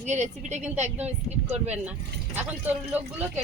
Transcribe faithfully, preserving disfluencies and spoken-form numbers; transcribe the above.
আজকে রেসিপিটা কিন্তু একদম স্কিপ করবেন না। এখন তরুণ লোকগুলো।